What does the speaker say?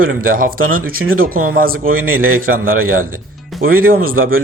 Bölümde haftanın 3. dokunulmazlık oyunu ile ekranlara geldi. Bu videomuzda bölüm